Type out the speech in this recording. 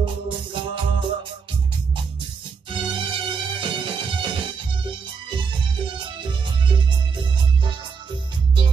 (no speech)